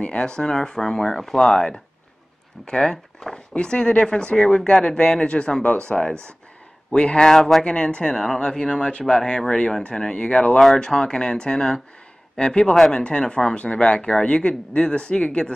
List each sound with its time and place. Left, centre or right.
0.0 s speech: centre
7.2 s speech: centre
7.6 s speech: left